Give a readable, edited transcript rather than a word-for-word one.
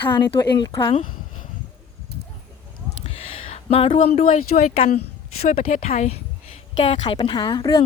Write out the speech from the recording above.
ทาในตัวเองอีกครั้ง มาร่วมด้วยช่วยกันช่วยประเทศไทย แก้ไขปัญหาเรื่อง